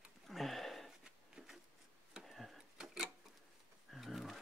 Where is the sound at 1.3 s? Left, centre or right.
Centre.